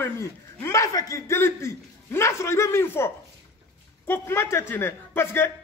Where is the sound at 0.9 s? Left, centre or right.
Left.